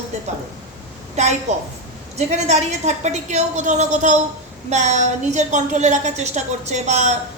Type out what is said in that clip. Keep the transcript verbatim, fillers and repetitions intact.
বলতে পারো, type of, যেখানে দাঁড়িয়ে থার্ড পার্টিকেও কোথাও না কোথাও নিজের কন্ট্রোলে রাখার চেষ্টা করছে বা।